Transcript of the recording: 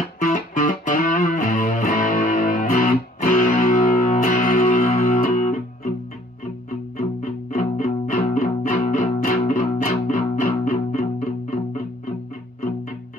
(no speech)